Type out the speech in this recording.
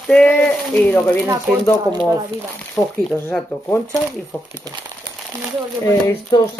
Y lo que viene siendo como Phoskitos, exacto, conchas y Phoskitos. No sé por qué. Estos.